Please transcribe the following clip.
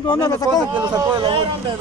¿Dónde lo sacó? Que lo sacó de la bolsa.